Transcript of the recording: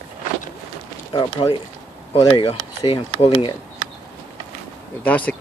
Oh, probably. Oh, there you go. See, I'm pulling it. If that's the